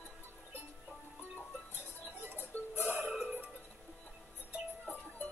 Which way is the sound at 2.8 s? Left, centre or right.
Right.